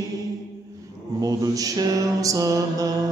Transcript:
Módl się za nami.